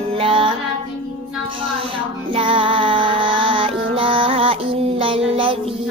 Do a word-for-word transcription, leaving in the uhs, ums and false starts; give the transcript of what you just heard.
La ilaha illa alladhi.